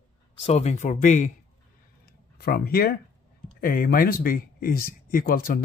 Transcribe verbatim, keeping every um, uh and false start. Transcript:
Solving for b, from here, a minus b is equal to